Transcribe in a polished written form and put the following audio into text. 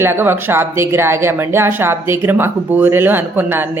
ఇలాగ ఒక షాప్ దగ్గర ఆగామండి. ఆ షాప్ దగ్గర మాకు బూరెలు అనుకున్నాను.